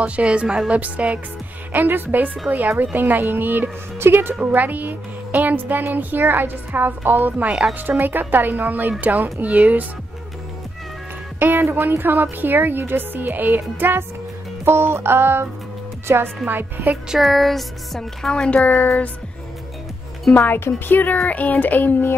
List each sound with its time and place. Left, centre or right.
0.0 s a woman's voice: centre
11.3 s speech: right
13.7 s music: right
16.4 s speech: right
17.2 s speech: centre; by 18.9 s left
20.3 s speech: left